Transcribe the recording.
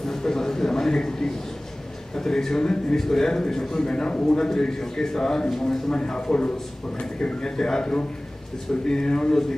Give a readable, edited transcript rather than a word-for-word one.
Unas personas que se llaman ejecutivos. La televisión, en la historia de la televisión colombiana hubo una televisión que estaba en un momento manejada por gente que venía del teatro, después vinieron los